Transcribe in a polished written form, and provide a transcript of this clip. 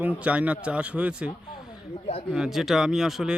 এবং চায়না চাষ হয়েছে, যেটা আমি আসলে।